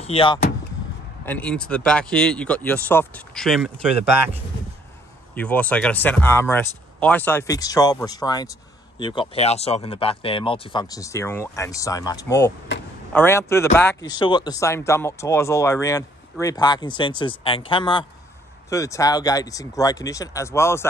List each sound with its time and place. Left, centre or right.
0.0 s speech: left
1.2 s speech: centre
5.3 s speech: centre